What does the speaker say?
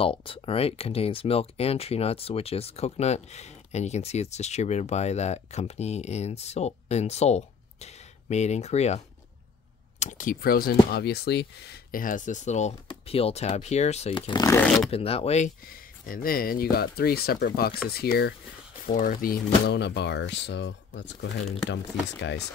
Salt, all right, contains milk and tree nuts, which is coconut, and you can see it's distributed by that company in Seoul, made in Korea. Keep frozen, obviously. It has this little peel tab here, so you can peel it open that way. And then you got three separate boxes here for the Melona bars. So let's go ahead and dump these guys.